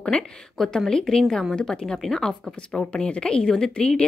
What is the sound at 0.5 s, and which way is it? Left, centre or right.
A woman's voice, centre.